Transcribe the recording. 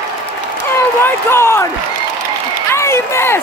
Oh my God! A miss!